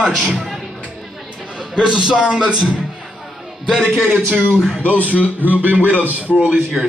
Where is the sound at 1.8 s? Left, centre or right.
Right.